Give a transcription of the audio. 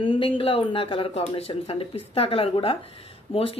ట్రెండింగ్లో ఉన్న colour combinations అండి. పిస్తా కలర్ కూడా మోస్ట్లీ.